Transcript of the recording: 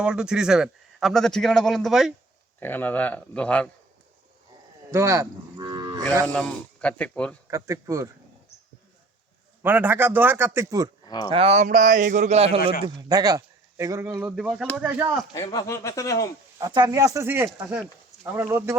2237। আপনাদের ঠিকানাটা বলেন তো ভাই। ঠিকানাটা দোহার। দোহার। গ্রামের নাম কার্তিকপুর। কার্তিকপুর, মানে ঢাকা দোহার কার্তিকপুর। হ্যাঁ। হ্যাঁ, আমরা এই গরুগুলো এখন লোড দিব ঢাকা, এই গরুগুলো লোড দিব। খেলবো। আচ্ছা, নিয়ে আসতেছি, আসেন, আমরা লোড দিব।